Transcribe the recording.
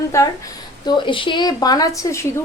তার। তো সে বানাচ্ছে সিঁদুর।